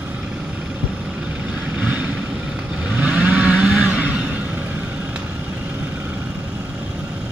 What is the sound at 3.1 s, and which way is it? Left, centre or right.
Vehicle, right.